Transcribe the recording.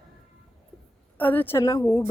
ಆದರೆ ಚೆನ್ನಾಗಿ ಹೂವು.